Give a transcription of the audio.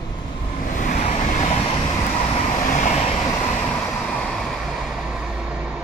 (no speech)